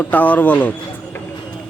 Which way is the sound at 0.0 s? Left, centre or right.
Left.